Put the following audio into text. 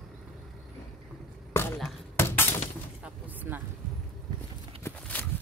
Wala. Tapos na.